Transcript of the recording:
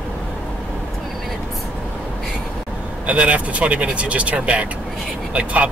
20 minutes. And then after 20 minutes, you just turn back. Like pop.